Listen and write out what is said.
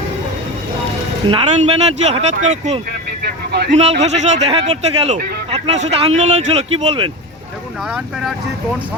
নারায়ণ ব্যানার্জি হঠাৎ করে কুণাল ঘোষের সাথে দেখা করতে গেল, আপনার সাথে আন্দোলন ছিল, কি বলবেন? দেখুন, নারায়ণ ব্যানার্জি কোন